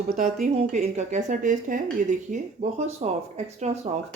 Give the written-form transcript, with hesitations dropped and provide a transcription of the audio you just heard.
बताती हूँ कि इनका कैसा टेस्ट है। ये देखिए, बहुत soft, extra soft.